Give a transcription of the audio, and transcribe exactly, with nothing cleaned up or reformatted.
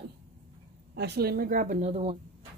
Actually, let me grab another one.